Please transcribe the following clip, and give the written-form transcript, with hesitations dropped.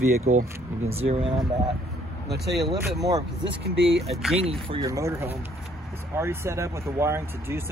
Vehicle. You can zero in on that. I'm going to tell you a little bit more because this can be a dinghy for your motorhome. It's already set up with the wiring to do so.